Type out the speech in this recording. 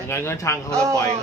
งั้นก็ช่างเขาก็ปล่อย